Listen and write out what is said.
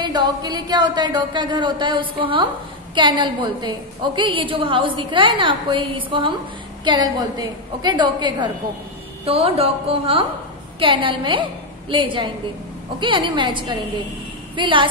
Dog के लिए क्या होता है, डॉग का घर होता है, उसको हम कैनल बोलते हैं। ओके, ये जो हाउस दिख रहा है ना आपको, इसको हम कैनल बोलते हैं। ओके, डॉग के घर को, तो डॉग को हम कैनल में ले जाएंगे। ओके, यानी मैच करेंगे। फिर लास्ट।